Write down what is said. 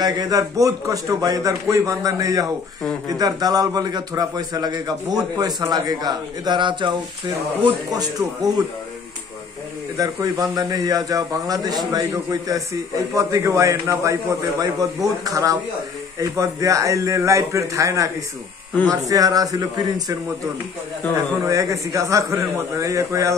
इधर बहुत कष्ट भाई, इधर कोई बंदा नहीं आओ, इधर दलाल बोलेगा थोड़ा पैसा लगेगा, बहुत पैसा लगेगा, इधर आ जाओ फिर बहुत कष्ट बहुत, इधर कोई बंदा नहीं आ जाओ। বাংলাদেশি ভাইকে কইতে আসি এই পথ থেকে আইেন না, বাই পথে, বাই পথ বহুত খারাপ, এই পথ দিয়ে আইলে লাইফের থায় না কিছু। আমার চেহারা ছিল প্রিন্সের মতন, এখন হয়ে গেছি গাঁজাখোরের মতন। এই কই।